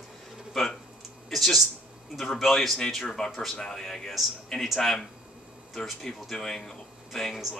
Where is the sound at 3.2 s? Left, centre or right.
Centre.